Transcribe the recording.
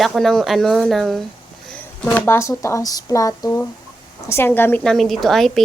Ako ng ano, ng mga baso taas plato. Kasi ang gamit namin dito ay